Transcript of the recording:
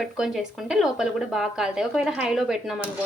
పెట్టుకొని చేసుకుంటే లోపల కూడా బాగా కాలుతాయి. ఒకవేళ హైలో పెట్టినాం అనుకో.